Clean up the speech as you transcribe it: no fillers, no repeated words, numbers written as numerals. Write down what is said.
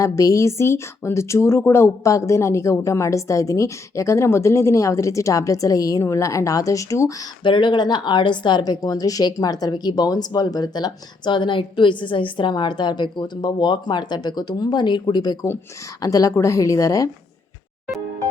ಬೇಯಿಸಿ ಒಂದು ಚೂರು ಕೂಡ ಉಪ್ಪಾಕದೆ ನಾನೀಗ ಊಟ ಮಾಡಿಸ್ತಾ ಇದ್ದೀನಿ. ಯಾಕಂದರೆ ಮೊದಲನೇ ದಿನ ಯಾವುದೇ ರೀತಿ ಟ್ಯಾಬ್ಲೆಟ್ಸ್ ಎಲ್ಲ ಏನೂ ಇಲ್ಲ. ಆ್ಯಂಡ್ ಆದಷ್ಟು ಬೆರಳುಗಳನ್ನು ಆಡಿಸ್ತಾ ಇರಬೇಕು, ಅಂದರೆ ಶೇಕ್ ಮಾಡ್ತಾ ಇರಬೇಕು. ಈ ಬೌನ್ಸ್ ಬಾಲ್ ಬರುತ್ತಲ್ಲ, ಸೊ ಅದನ್ನು ಇಟ್ಟು ಎಕ್ಸಸೈಸ್ ಥರ ಮಾಡ್ತಾ ಇರಬೇಕು, ತುಂಬ ವಾಕ್ ಮಾಡ್ತಾ ಇರಬೇಕು, ತುಂಬ ನೀರು ಕುಡಿಬೇಕು ಅಂತೆಲ್ಲ ಕೂಡ ಹೇಳಿದ್ದಾರೆ.